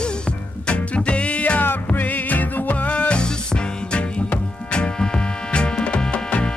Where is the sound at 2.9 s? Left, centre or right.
Left.